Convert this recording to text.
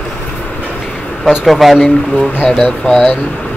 First of all, include header file.